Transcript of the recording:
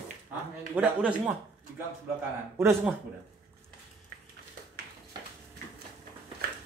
Hah? Udah semua. Di gang sebelah kanan. Udah semua. Udah.